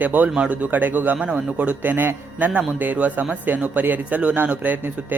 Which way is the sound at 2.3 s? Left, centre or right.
Right.